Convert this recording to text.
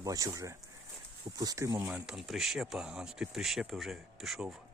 Бачу, вже упустив момент, он прищепа, а з-під прищепи вже пішов.